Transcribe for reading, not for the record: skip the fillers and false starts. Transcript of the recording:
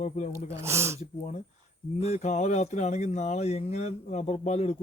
കുഴപ്പമില്ല. അതുകൊണ്ട് കാണിക്കാൻ വിളിച്ച് പോവാണ്. ഇന്ന് കാള രാത്രിയാണെങ്കിൽ നാളെ എങ്ങനെ റബ്ബർ പാൽ എടുക്കും.